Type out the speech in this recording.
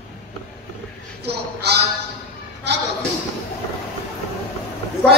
So, and part of it. Because.